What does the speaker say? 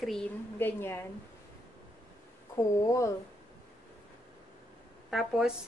Screen, ganyan. Cool. Tapos,